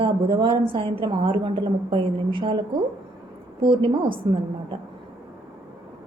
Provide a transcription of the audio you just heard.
బుధవారం సాయంత్రం 6:35 పూర్ణిమ వస్తుందన్నమాట.